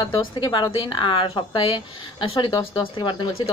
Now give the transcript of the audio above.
10 থেকে 12 দিন আর সপ্তাহে, সরি 10 থেকে 12 দিন বলছি,